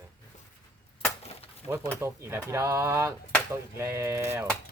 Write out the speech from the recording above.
โอ้ย ฝนตกอีกแล้วพี่น้อง ฝนตกอีกแล้ว